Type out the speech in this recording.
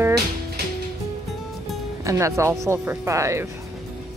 And that's all sold for $5.